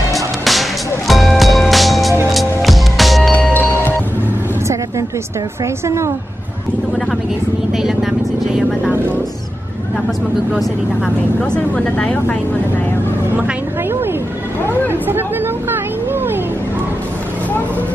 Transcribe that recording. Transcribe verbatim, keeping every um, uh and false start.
Sarap ng twister fries, ano? Dito muna kami guys, hinihintay lang namin si Jaya matapos. Tapos mag-grocery na kami. Grocery muna tayo, kain muna tayo. Kumakain na kayo eh. Ang sarap na ng kain nyo eh.